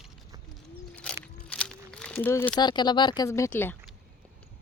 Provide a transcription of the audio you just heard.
दोघी सारख्याला बारक्याच भेटल्या.